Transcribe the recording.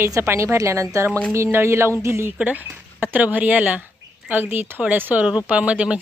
प्यायचं पाणी भरल्यानंतर मग मी नळी लावून दिली इकडं. रात्रभर याला अगदी थोड्या स्वरूपामध्ये. म्हणजे.